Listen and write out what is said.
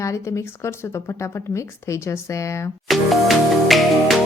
આ રીતે મિક્સ કરશો તો ફટાફટ મિક્સ થઈ જશે.